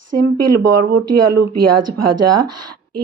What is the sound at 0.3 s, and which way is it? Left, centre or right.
Speech, right.